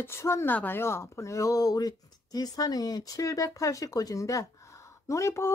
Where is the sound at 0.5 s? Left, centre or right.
Left.